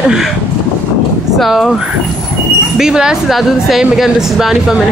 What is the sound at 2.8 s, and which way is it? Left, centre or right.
Speech, centre.